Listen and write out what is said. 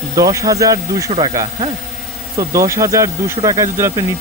10,200 টাকা। হ্যাঁ, সো 10,200 টাকা যদি আপনি নিতে।